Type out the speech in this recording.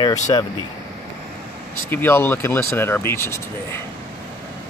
Air 70. Just give you all a look and listen at our beaches today.